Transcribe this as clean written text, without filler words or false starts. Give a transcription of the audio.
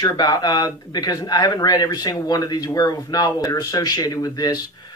Sure about, because I haven't read every single one of these werewolf novels that are associated with this.